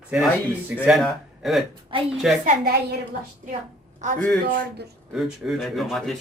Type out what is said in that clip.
Sen Ay, eskimişsin sen. Evet. Çek. Ay sen de her yere bulaştırıyorsun. Azıcık 3. doğrudur. 3 3 3 Evet, domates.